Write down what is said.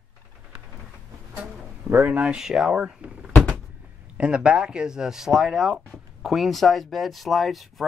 Very nice shower. In the back is a slide out. Queen size bed slides.